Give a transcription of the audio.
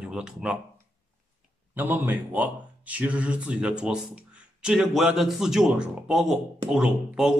球的通胀。那么美国其实是自己在作死，这些国家在自救的时候，包括欧洲，包括。